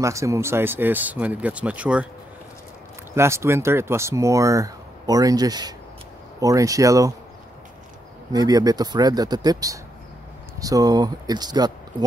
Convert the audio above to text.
Maximum size is when it gets mature. Last winter it was more orangish, orange yellow, maybe a bit of red at the tips. So it's got